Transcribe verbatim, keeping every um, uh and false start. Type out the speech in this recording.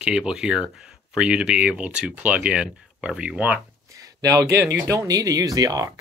cable here for you to be able to plug in wherever you want. Now again, you don't need to use the aux.